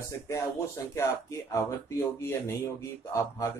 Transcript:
सकते हैं। वो संख्या आपकी आवर्ती होगी या नहीं होगी, तो आप भाग।